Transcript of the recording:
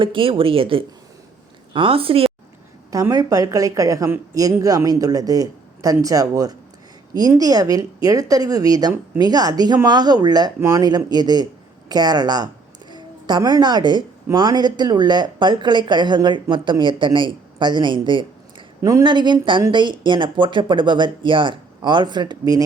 உரியது. ஆசிரியர். தமிழ் பல்கலைக்கழகம் எங்கு அமைந்துள்ளது? தஞ்சாவூர். இந்தியாவில் எழுத்தறிவு வீதம் மிக அதிகமாக உள்ள மாநிலம் எது? கேரளா. தமிழ்நாடு மாநிலத்தில் உள்ள பல்கலைக்கழகங்கள் மொத்தம் எத்தனை? 15. நுண்ணறிவின் தந்தை என போற்றப்படுபவர் யார்? ஆல்ஃபிரட் பினே.